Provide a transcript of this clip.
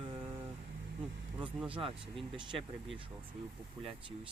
ну, розмножався, він би ще прибільшував свою популяцію.